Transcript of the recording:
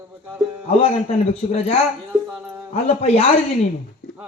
ಅವಾಗ ಅಂತಾನೆ ಭಿಕ್ಷುಕರಾಜ, ಅಲ್ಲಪ್ಪ ಯಾರಿದಿ ನೀನು?